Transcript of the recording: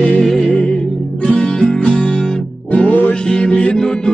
O gemido do